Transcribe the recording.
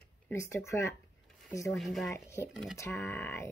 Mr. Crap is the one who got hypnotized.